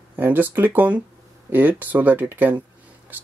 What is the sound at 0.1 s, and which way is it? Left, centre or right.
Speech, right.